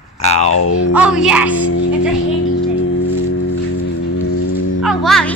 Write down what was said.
Ow. Oh yes, it's a handy thing. Oh wow.